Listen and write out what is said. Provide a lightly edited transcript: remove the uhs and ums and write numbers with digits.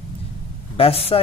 බැස්සා.